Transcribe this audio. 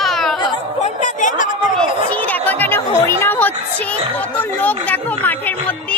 দেখো এখানে হরিনাম হচ্ছে, কত লোক দেখো মাঠের মধ্যে।